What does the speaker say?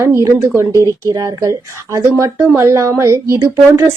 இருந்து கொண்டிருக்கிறார்கள். அது மட்டுமல்லாமல் இது போன்ற.